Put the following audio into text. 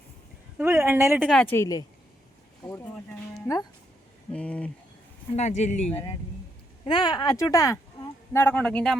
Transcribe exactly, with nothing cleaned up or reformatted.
ഇത് എണ്ണയിലിട്ട് കാച്ചയില്ലേ? എന്താ എന്താ ജെല്ലി? ഇതാ അച്ചൂട്ടാ, ഇതവിടെ കൊണ്ടോ. നിന്റെ.